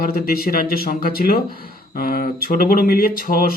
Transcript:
ভারতের দেশি রাজ্যের সংখ্যা ছিল ছোট বড় মিলিয়ে।